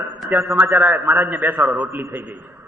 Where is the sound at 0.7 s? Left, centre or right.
Right.